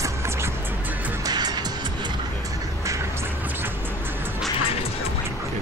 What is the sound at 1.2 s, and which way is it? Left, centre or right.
Music, right.